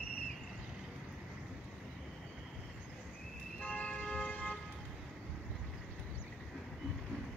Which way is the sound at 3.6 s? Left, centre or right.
Left.